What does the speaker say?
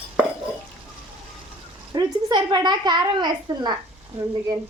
రుచికి సరిపడా కారం వేస్తున్నా 2 గంటలు.